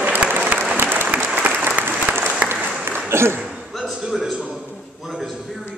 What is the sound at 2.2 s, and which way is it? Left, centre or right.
Applause, right.